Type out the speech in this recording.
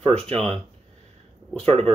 1 John. We'll start at